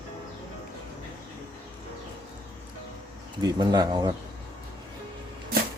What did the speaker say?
บีบมะนาวครับ